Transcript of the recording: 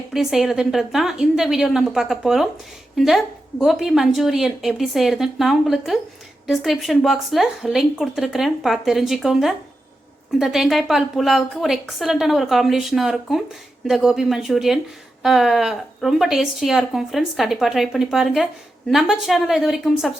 எப்படி செய்கிறதுன்றது தான் இந்த வீடியோவில் நம்ம பார்க்க போகிறோம். இந்த கோபி மஞ்சூரியன் எப்படி செய்கிறதுன்னு நான் உங்களுக்கு டிஸ்கிரிப்ஷன் பாக்ஸில் லிங்க் கொடுத்துருக்குறேன், பார்த்து தெரிஞ்சுக்கோங்க. இந்த தேங்காய் பால் புலாவுக்கு ஒரு எக்ஸலண்ட்டான ஒரு காம்பினேஷனாக இருக்கும் இந்த கோபி மஞ்சூரியன். ரொம்ப டேஸ்டியாக இருக்கும் ஃப்ரெண்ட்ஸ், கண்டிப்பாக ட்ரை பண்ணி பாருங்கள். நம்ம சேனலை இது வரைக்கும்